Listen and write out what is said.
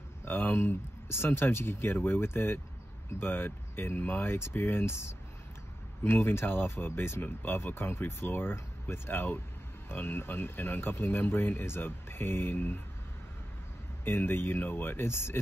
Sometimes you can get away with it, but in my experience, removing tile off a basement, off a concrete floor without an uncoupling membrane is a pain in the you know what.